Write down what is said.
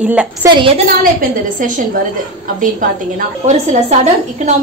இல்ல. சரி, எதனால இப்ப இந்த ரிசெஷன் வருது அப்படின்னு பாத்தீங்கன்னா, ஒரு சில சடன் எக்கனாமிக்